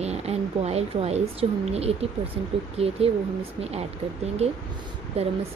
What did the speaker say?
And boiled rice जो हमने 80% cook किए थे वो हम इसमें ऐड कर देंगे। गरम।